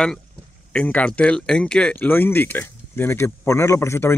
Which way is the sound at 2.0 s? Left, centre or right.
Left.